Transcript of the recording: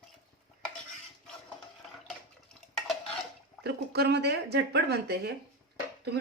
तर कुकरमध्ये झटपट बनते हे. तुम्ही.